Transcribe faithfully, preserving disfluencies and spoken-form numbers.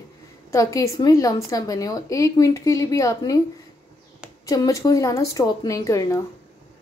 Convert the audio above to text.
ताकि इसमें लम्स ना बने। और एक मिनट के लिए भी आपने चम्मच को हिलाना स्टॉप नहीं करना।